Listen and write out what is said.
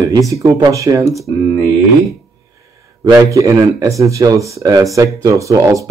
Risicopatiënt? Nee. Werk je in een essentiële sector zoals